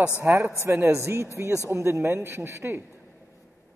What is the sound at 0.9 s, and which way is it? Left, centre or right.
Speech, right.